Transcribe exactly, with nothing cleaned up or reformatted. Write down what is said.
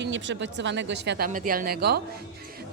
Silnie przebodźcowanego świata medialnego.